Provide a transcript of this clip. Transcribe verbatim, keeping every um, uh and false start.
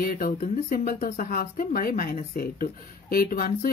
Eight అవుతుంది. సింబల్తో సహా వస్తే by minus eight. Eight ones.